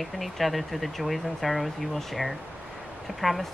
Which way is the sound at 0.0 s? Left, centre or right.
Centre.